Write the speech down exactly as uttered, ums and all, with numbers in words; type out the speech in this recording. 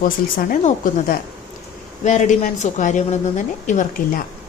പ്രപ്പോസൽസാണ് നോക്കുന്നത്. വേറെ ഡിമാൻഡ്സോ കാര്യങ്ങളൊന്നും തന്നെ ഇവർക്കില്ല.